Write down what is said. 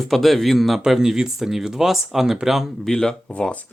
Впаде він на певній відстані від вас, а не прямо біля вас.